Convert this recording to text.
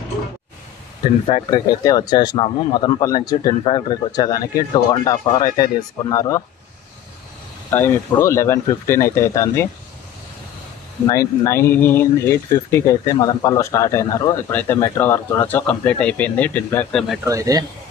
టిన్ ఫ్యాక్టరీకి అయితే వచ్చేసినాము. మదనపల్లి నుంచి టిన్ ఫ్యాక్టరీకి వచ్చేదానికి 2.5 అవర్ అయితే తీసుకున్నారు. టైం ఇప్పుడు 11:15 అయితే అవుతుంది. 8:50కి అయితే మదనపల్లిలో స్టార్ట్ అయినారు. ఇప్పుడైతే మెట్రో వర్క్ చూడొచ్చు, కంప్లీట్ అయిపోయింది టిన్ ఫ్యాక్టరీ మెట్రో ఇది.